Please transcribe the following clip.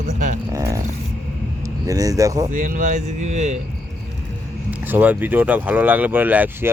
হ্যাঁ, জিনিস দেখো। সবাই ভিডিওটা ভালো লাগলে পরে লাইক শেয়ার।